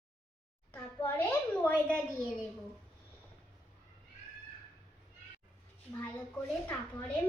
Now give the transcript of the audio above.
তারপরে ময়দা দিয়ে দেব ভালো করে। তারপরে।